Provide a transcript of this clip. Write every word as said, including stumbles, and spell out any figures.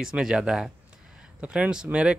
इसमें ज़्यादा है। तो फ्रेंड्स मेरे।